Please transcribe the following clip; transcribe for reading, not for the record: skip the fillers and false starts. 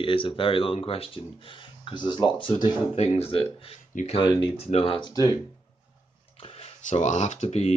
Is a very long question because there's lots of different things that you kind of need to know how to do. So I'll have to be